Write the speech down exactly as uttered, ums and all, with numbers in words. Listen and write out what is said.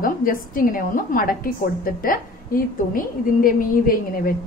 Just ഇങ്ങനെ ഒന്ന് മടക്കി കൊടുത്തിട്ട് ഈ തുണി ഇതിന്റെ മീതെ ഇങ്ങനെ വെച്ച്.